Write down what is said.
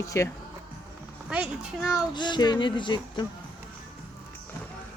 Ki. Hayır, içine aldığım. Şey, ne diyecektim?